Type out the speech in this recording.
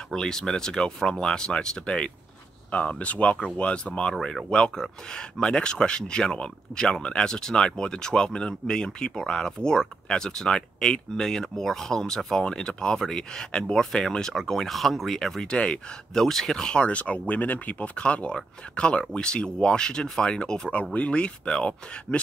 Released minutes ago from last night's debate. Ms. Welker was the moderator. Welker, my next question, gentlemen, as of tonight, more than 12 million people are out of work. As of tonight, 8 million more homes have fallen into poverty, and more families are going hungry every day. Those hit hardest are women and people of color. We see Washington fighting over a relief bill.